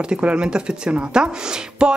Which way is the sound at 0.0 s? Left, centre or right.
Centre.